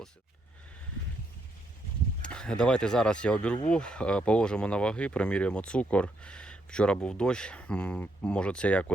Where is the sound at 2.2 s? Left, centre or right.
Centre.